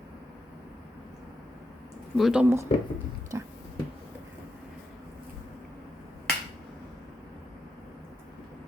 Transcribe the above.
물도 먹어. 자.